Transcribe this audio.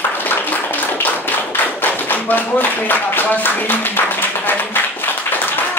И позвольте от вашего имени поблагодарить.